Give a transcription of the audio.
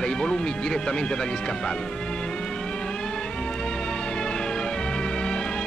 I volumi direttamente dagli scaffali.